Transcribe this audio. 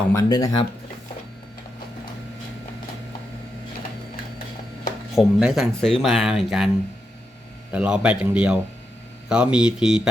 ของมันด้วยนะครับ ผมได้สั่งซื้อมาเหมือนกัน แต่รอแบตอย่างเดียว ก็มี T